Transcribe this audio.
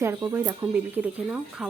Share করবো। এই দেখো বেবিকে দেখে নাও, খাওয়া।